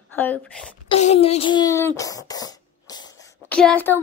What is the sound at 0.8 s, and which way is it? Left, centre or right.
A child's voice, left.